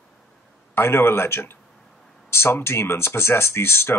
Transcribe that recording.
I know a legend. Some demons possess these stones.